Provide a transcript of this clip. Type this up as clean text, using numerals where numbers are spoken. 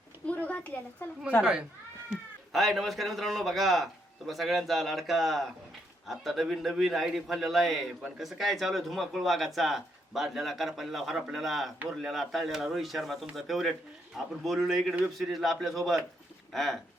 मुरू घातलेला, चला. मग काय? हाय, नमस्कार मित्रांनो. बघा, तुम्हा सगळ्यांचा लाडका आता नवीन नवीन आयडी खोललेला आहे, पण कसं काय चालू आहे धुमाकूळ वाघाचा, बादल्याला, करपल्याला, हरपल्याला, मुरल्याला, तळल्याला रोहित शर्मा तुमचा फेवरेट. आपण बोलवलं इकडे वेब सिरीजला आपल्यासोबत. हा.